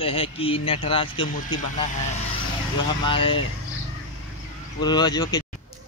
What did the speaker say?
है कि नटराज के मूर्ति बना है जो हमारे पूर्वजों के।